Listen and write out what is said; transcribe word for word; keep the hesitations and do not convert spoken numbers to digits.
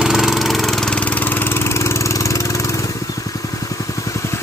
(no speech)